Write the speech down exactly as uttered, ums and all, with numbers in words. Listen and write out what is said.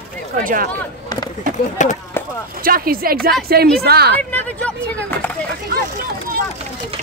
Come on, Jack. Jack is the exact same as that. I've never dropped in on this bit. It's exactly the same as that.